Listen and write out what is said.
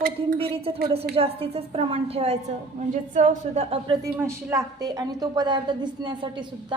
कोथिंबिरीचं थोडंसं जास्तीचंच प्रमाण ठेवायचं, म्हणजे चवसुद्धा अप्रतिम अशी लागते आणि तो पदार्थ दिसण्यासाठी सुद्धा.